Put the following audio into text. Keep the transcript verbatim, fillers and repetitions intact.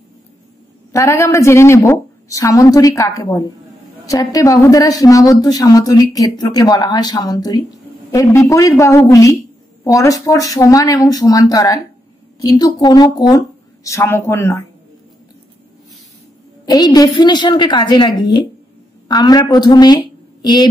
তার আগে আমরা জেনে নেব সামন্তরিক কাকে বলে। চারটে বাহু দ্বারা সীমাবদ্ধ সমতলিক ক্ষেত্রকে বলা হয় সামন্তরিক। এর বিপরীত বাহুগুলি পরস্পর সমান এবং সমান্তরাল, কিন্তু কোনো কোণ সমকোণ নয়। এই ডেফিনেশনকে কাজে লাগিয়ে আমরা প্রথমে এ।